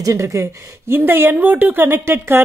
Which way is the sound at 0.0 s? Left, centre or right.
Right.